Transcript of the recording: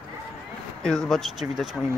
I zobaczyć, czy widać moim.